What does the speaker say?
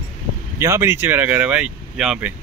यहाँ पे नीचे मेरा घर है भाई, यहाँ पे।